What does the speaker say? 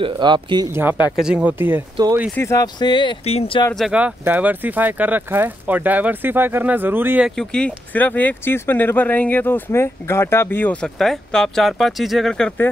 आपकी यहाँ पैकेजिंग होती है। तो इस हिसाब से 3-4 जगह डाइवर्सिफाई कर रखा है। और डाइवर्सिफाई करना ज़रूरी है क्योंकि सिर्फ एक चीज़ पर निर्भर रहेंगे तो उसमें घाटा भी हो सकता है। तो आप 4-5 चीज़ें अगर करते हैं।